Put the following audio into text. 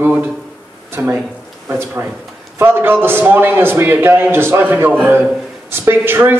Good to me. Let's pray. Father God, this morning as we again just open your word, speak truth.